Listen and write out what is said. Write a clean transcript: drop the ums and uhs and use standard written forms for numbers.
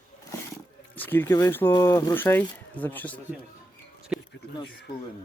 Скільки вийшло грошей запчастин? 15,5.